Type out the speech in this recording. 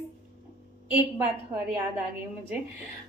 एक बात और याद आ गई मुझे।